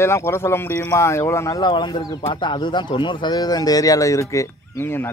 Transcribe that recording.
எல்லாம் குறை சொல்ல முடியுமா? எவ்வளோ நல்லா வளர்ந்துருக்கு பார்த்தா அதுதான் 90% இந்த ஏரியாவில் இருக்குது. நீங்கள்.